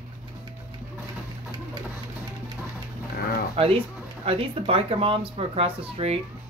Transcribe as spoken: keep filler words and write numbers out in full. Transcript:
Ow. Are these are these the biker moms from across the street?